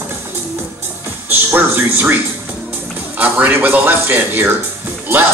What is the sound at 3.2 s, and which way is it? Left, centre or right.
Speech, right.